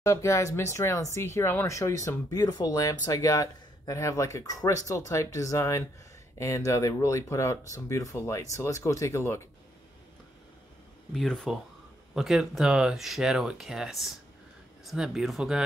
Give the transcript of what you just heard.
What's up guys, Mr. Alan C here. I want to show you some beautiful lamps I got that have like a crystal type design, and they really put out some beautiful lights. So let's go take a look. Beautiful. Look at the shadow it casts. Isn't that beautiful, guys?